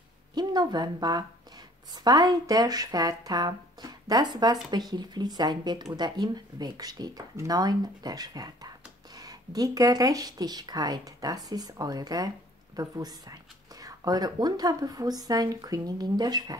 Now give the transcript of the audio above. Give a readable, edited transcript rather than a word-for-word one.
Im November 2 der Schwerter, das, was behilflich sein wird oder im Weg steht. 9 der Schwerter. Die Gerechtigkeit, das ist eure Bewusstsein. Eure Unterbewusstsein, Königin der Schwerter.